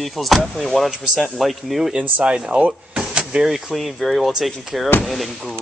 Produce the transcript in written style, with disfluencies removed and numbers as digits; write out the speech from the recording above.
Vehicle's definitely 100% like new inside and out. Very clean, very well taken care of, and in